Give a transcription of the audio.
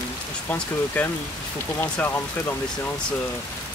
Je pense que quand même il faut commencer à rentrer dans des séances.